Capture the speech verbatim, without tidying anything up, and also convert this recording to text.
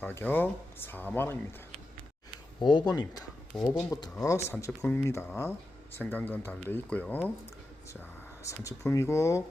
가격 사만 원입니다. 오 번입니다. 오 번부터 산제품입니다. 생강근 달려 있고요. 자, 산제품이고.